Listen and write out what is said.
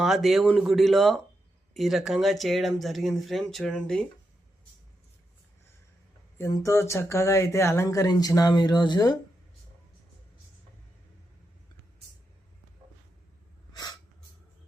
మా దేవుని గుడిలో ఈ రకంగా చేయడం జరిగింది ఫ్రెండ్స్. చూడండి, ఎంతో చక్కగా అయితే అలంకరించినాము ఈరోజు.